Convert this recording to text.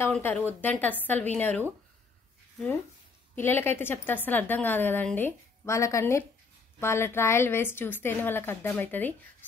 ఉంటారు, వద్దంటే అస్సలు వినరు. పిల్లలకైతే చెప్తే అస్సలు అర్థం కాదు కదండి. వాళ్ళకన్నీ వాళ్ళ ట్రయల్ వేసి చూస్తేనే వాళ్ళకి అర్థమవుతుంది.